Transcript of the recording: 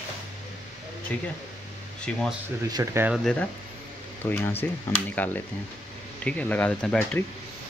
ठीक है, CMOS reset का एरर दे रहा है, तो यहाँ से हम निकाल लेते हैं। ठीक है, लगा देते हैं बैटरी।